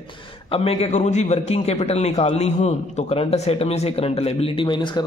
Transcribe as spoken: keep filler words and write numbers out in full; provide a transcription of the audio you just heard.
अब मैं क्या करूं जी, वर्किंग कैपिटल निकालनी हो तो करंट असेट में से current liability minus कर।